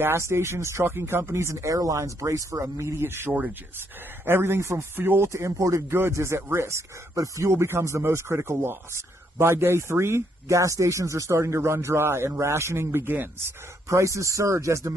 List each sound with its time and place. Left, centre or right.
0.0 s speech: right
2.6 s speech: right
3.3 s speech: right
4.3 s speech: right
4.9 s speech: right
5.3 s speech: right
5.9 s speech: right
13.8 s speech: right